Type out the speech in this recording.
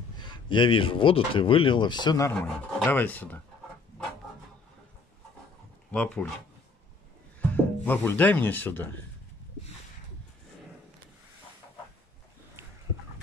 Я вижу, воду ты вылила, все нормально. Давай сюда. Лапуль. Лапуль, дай мне сюда.